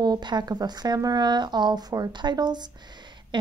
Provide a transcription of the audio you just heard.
Pack of ephemera, all four titles.